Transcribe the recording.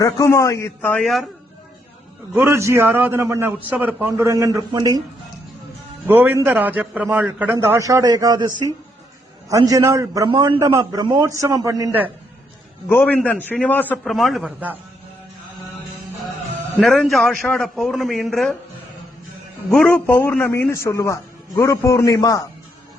ரகுமாயி தாயார், குருஜி ஆராதனை பண்ண உற்சவர் பாண்டுரங்கன் ருக்மணி, கோவிந்த ராஜ பெருமாள். கடந்த ஆஷாட ஏகாதசி 5 நாள் பிரம்மாண்டமா பிரம்மோற்சவம் பண்ணின்ற கோவிந்தன் ஸ்ரீனிவாச பெருமாள் வர்தார். நிறைஞ்ச ஆஷாட பௌர்ணமி என்று குரு பௌர்ணமின்னு சொல்லுவார். குரு பூர்ணிமா.